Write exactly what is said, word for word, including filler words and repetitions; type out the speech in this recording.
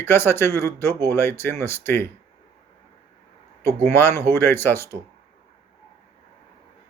विकासाच्या विरुद्ध बोलायचे नसते, तो गुमान होऊ द्यायचा असतो.